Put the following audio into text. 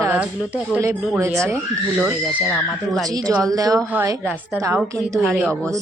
গাছগুলোতে একটা প্রলেপ পড়েছে ধুলোর গেছে। আর আমাদের রোজই জল দেওয়া হয়, রাস্তার তাও কিন্তু এই অবস্থা।